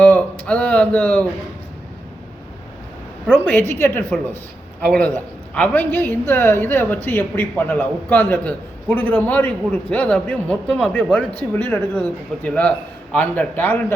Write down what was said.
அது அந்த ரொம்ப எஜுகேட்டட் ஃபெல்லோஸ், அவ்வளோதான். அவங்க இந்த இதை வச்சு எப்படி பண்ணலாம், உட்கார்ந்து கொடுக்குற மாதிரி கொடுத்து அதை அப்படியே மொத்தமாக அப்படியே வலிச்சு வெளியில் எடுக்கிறதுக்கு பற்றிலாம் அந்த டேலண்ட்.